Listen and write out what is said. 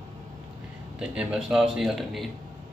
The MSRC underneath.